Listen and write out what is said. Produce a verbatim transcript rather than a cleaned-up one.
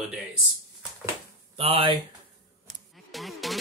Of days. Bye.